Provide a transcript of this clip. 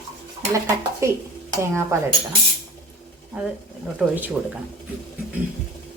നല്ല കട്ടി തേങ്ങാപ്പാലെടുക്കണം. അത് ഇതിലോട്ട് ഒഴിച്ചു കൊടുക്കണം.